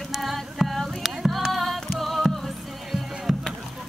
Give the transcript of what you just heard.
На калина косе.